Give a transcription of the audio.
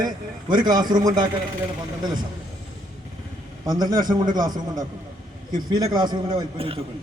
ഒരു class room ഉണ്ടാക്കാൻ എത്രയാണ്? 12 ലക്ഷം. 12 ലക്ഷം കൊണ്ട് ക്ലാസ് റൂം ഉണ്ടാക്കും. കിഫ്ബിയിലെ ക്ലാസ് റൂമിന്റെ വലിപ്പം ചോദിച്ചു.